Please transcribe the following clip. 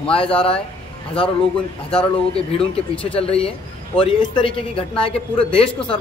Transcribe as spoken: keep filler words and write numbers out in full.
घुमाया जा रहा है, हज़ारों लोग हज़ारों लोगों की भीड़ उनके पीछे चल रही है और ये इस तरीके की घटना है कि पूरे देश को।